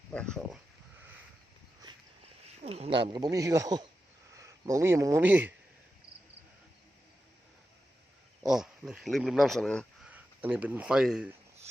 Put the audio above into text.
มาเข้า น้ำก็บ่มีคือเก่า หม่องมีหม่องบ่มี อ๋อ นี่ลืมนำเสนอ อันนี้เป็นไฟ